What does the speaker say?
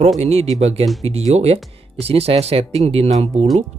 Pro ini di bagian video ya. Di sini saya setting di 60.